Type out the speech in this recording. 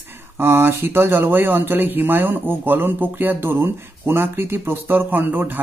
শীতল জলবায়ু অঞ্চলে হিমায়ন ও গলন প্রক্রিয়ার দরুন কোনাকৃতি প্রস্তরখণ্ড।